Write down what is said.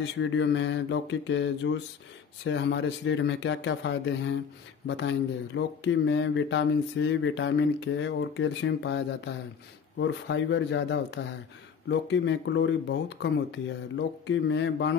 इस वीडियो में लौकी के जूस से हमारे शरीर में क्या क्या फ़ायदे हैं बताएंगे। लौकी में vitamin C, vitamin के और कैल्शियम पाया जाता है और फाइबर ज़्यादा होता है। लौकी में कैलोरी बहुत कम होती है। लौकी में 92।